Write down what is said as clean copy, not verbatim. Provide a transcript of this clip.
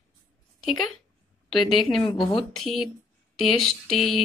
ठीक है, तो ये देखने में बहुत ही टेस्टी।